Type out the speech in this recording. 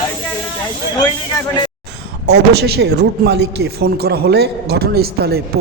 অবশেষে রুট মালিককে ফোন করা হলে ঘটনাস্থলে।